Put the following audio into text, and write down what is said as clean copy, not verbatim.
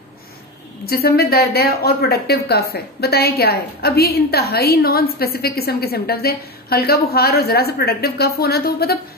जिस्म में दर्द है और प्रोडक्टिव कफ है, बताएं क्या है। अब ये इंतहाई नॉन स्पेसिफिक किस्म के सिम्टम्स हैं। हल्का बुखार और जरा सा प्रोडक्टिव कफ होना तो मतलब।